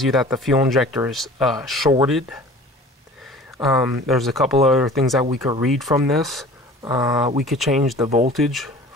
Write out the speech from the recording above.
You that the fuel injector is shorted. There's a couple other things that we could read from this. We could change the voltage.